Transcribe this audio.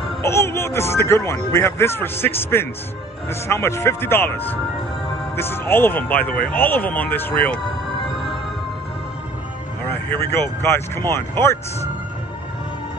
Oh, look, this is the good one. We have this for 6 spins. This is how much? $50. This is all of them, by the way. All of them on this reel. All right, here we go. Guys, come on. Hearts.